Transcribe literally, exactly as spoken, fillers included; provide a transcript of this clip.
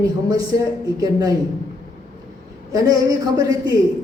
સમજશે? એ કે નહીં. એને એવી ખબર હતી.